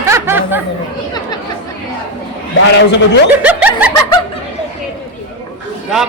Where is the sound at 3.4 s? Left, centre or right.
Centre.